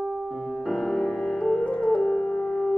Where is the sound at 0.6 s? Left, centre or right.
Centre.